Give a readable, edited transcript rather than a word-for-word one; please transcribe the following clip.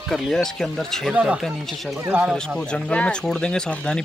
कर लिया, इसके अंदर छेद करते हैं नीचे चल के, फिर इसको जंगल में छोड़ देंगे सावधानी।